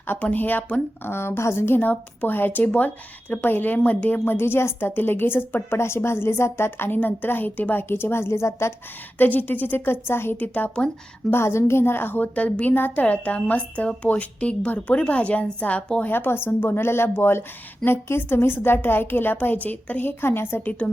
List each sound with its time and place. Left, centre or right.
0.3 s a woman's voice: left
1.1 s a woman's voice: left
1.8 s a woman's voice: left
4.3 s a woman's voice: left
5.7 s a woman's voice: left
7.9 s a woman's voice: left
9.1 s a woman's voice: left
10.3 s a woman's voice: left
11.3 s a woman's voice: left
12.7 s a woman's voice: left
13.1 s a woman's voice: left
16.0 s a woman's voice: left
20.1 s a woman's voice: left
20.8 s a woman's voice: left